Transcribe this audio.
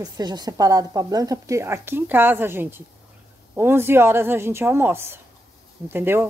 Feijão separado pra Blanca, porque aqui em casa, gente, 11 horas a gente almoça, entendeu?